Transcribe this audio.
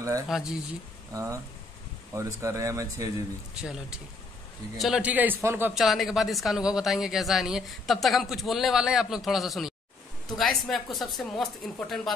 है। हाँ जी जी। हाँ, और इसका रैम है 6 GB। चलो ठीक, चलो ठीक है। इस फोन को अब चलाने के बाद इसका अनुभव बताएंगे कैसा है नहीं है। तब तक हम कुछ बोलने वाले हैं, आप लोग थोड़ा सा सुनिए। तो गाइस मैं आपको सबसे मोस्ट इम्पोर्टेंट बात।